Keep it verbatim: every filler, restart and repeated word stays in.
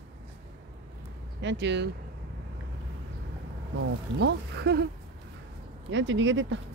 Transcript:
にゃんちゅう。もふもふ。にゃんちゅう逃げてった。